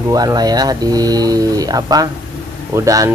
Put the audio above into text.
Mingguan lah ya, di apa, udah.